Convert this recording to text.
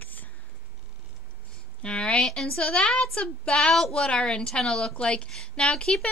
All right, and so that's about what our antenna look like. Now keep in